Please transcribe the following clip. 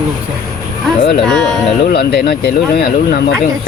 Lawv lub los nres no ces lub zoo yam lub nag hmo peb mus.